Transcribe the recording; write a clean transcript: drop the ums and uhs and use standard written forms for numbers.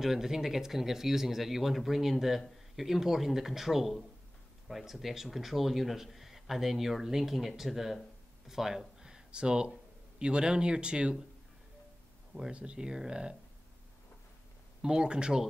The thing that gets kind of confusing is that you want to bring in you're importing the control, right? So the actual control unit, and then you're linking it to the file. So you go down here to, where is it here? More controls.